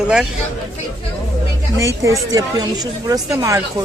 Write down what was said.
Neyi test yapıyormuşuz? Burası da mı alkol?